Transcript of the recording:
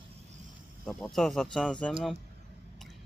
To po co zacząłem ze mną?